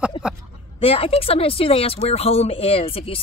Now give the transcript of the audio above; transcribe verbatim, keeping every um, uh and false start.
They, I think sometimes too they ask where home is. If you